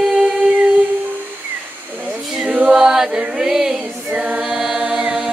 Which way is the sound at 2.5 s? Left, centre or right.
Right.